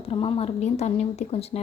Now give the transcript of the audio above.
அப்புறமா மறுபடியும் தண்ணி ஊற்றி கொஞ்சம் நேரம்.